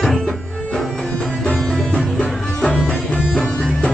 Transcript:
(no speech)